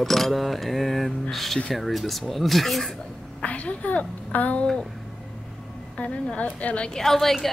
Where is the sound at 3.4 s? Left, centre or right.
Left.